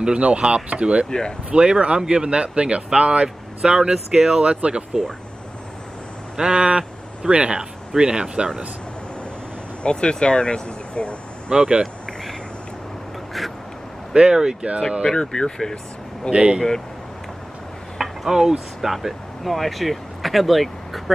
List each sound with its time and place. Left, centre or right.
0.0 s speech: right
3.9 s speech: centre
4.4 s speech: right
6.3 s speech: right
9.8 s speech: left
11.5 s speech: right
13.4 s speech: centre
14.3 s speech: centre
15.0 s speech: centre
16.3 s speech: right
17.9 s a sound: centre
18.8 s speech: centre